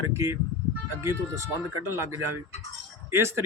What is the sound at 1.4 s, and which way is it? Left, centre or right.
Speech, right.